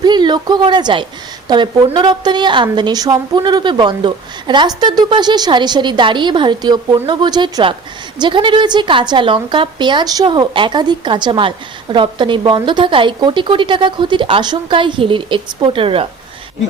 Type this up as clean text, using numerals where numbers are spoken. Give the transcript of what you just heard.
ভিড় লক্ষ্য করা যায়। তবে পণ্য রপ্তানি আমদানি সম্পূর্ণরূপে বন্ধ। রাস্তার দুপাশে সারি সারি দাঁড়িয়ে ভারতীয় পণ্য বোঝাই ট্রাক, যেখানে রয়েছে কাঁচা লঙ্কা, পেঁয়াজ সহ একাধিক কাঁচামাল। রপ্তানি বন্ধ থাকায় কোটি কোটি টাকা ক্ষতির আশঙ্কায় হিলির এক্সপোর্টাররা। কি?